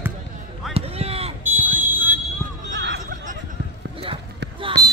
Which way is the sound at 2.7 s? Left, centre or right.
Right.